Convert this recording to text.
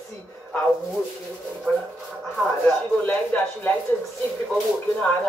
See, I working even harder. She go like that. She like to see people working hard.